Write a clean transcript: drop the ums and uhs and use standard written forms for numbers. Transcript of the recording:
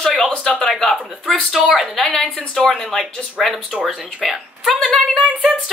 Show you all the stuff that I got from the thrift store and the 99-cent store and then like just random stores in Japan. From the 99-cent